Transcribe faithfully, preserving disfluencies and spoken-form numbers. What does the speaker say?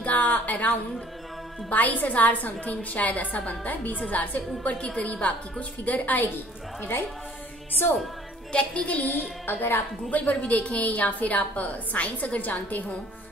Around बाईस हजार something शायद ऐसा बनता है, बीस हजार से ऊपर के करीब आपकी कुछ फिगर आएगी, right. So technically अगर आप गूगल पर भी देखें या फिर आप साइंस अगर जानते हो।